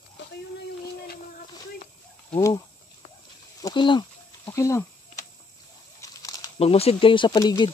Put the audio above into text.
Baka yun na yung ingay ng mga aso, Soy. Oo. Okay lang. Okay lang. Magmasid kayo sa paligid.